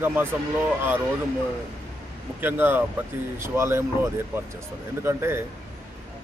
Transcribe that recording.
మాసంలో ఆ రోజు ముఖ్యంగా ప్రతి శివాలయంలో అది ఏర్పాటు చేస్తారు. ఎందుకంటే